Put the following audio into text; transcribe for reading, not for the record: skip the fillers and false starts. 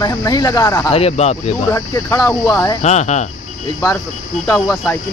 रहम नहीं लगा रहा। अरे बाप रे बाप। दूर हट के खड़ा हुआ है। हाँ हाँ। एक बार टूटा हुआ साइकिल।